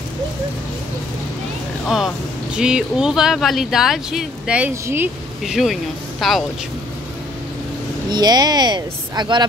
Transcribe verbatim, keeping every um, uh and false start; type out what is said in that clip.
Ó, de uva, validade dez de junho. Tá ótimo. Yes! Agora